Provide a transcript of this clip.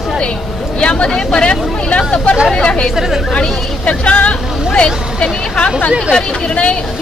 होते. यामध्ये बऱ्याच महिला सफर झालेल्या आहेत आणि त्याच्यामुळेच त्यांनी हा क्रांतिकारी निर्णय.